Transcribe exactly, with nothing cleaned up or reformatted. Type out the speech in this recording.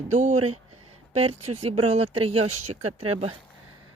Помідори, перцю зібрала три ящика, треба.